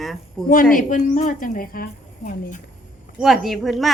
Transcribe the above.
ปู่ งวดนี้เพิ่นมาจังไดคะงวดนี้ งวดนี้เพิ่นมา